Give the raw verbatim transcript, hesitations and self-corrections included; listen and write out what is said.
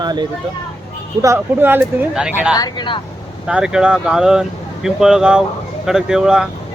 आले तिथं. कुठं कुठून आले तुम्ही? तारखेडा, गाळण, पिंपळगाव, खडकदेवळा.